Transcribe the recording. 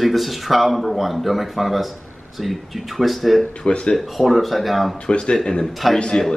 This is trial number 1. Don't make fun of us. So you twist it, hold it upside down, twist it, and then tighten it.